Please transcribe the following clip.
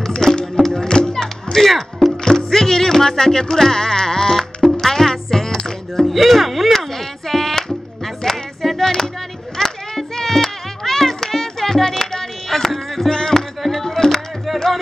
Tiɲɛ. Zigiri masakɛ kura a y'a sɛnsɛn dɔɔni. Sɛnsɛn a sɛnsɛn dɔɔni dɔɔni a sɛnsɛn a y'a sɛnsɛn dɔɔni dɔɔni. A sɛnsɛn masakɛ kura sɛnsɛn dɔɔni.